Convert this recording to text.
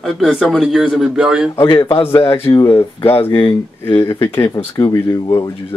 I spent so many years in rebellion. Okay, if I was to ask you if God's Gang, if it came from Scooby-Doo, what would you say?